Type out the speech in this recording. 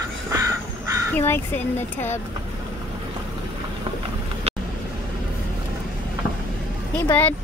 He likes it in the tub. Hey, bud.